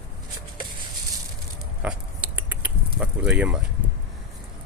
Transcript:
Hah. Bak burada yem var.